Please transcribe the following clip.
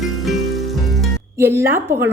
எல்லா புகழும்.